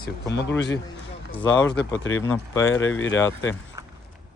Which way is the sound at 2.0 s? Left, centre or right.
Left.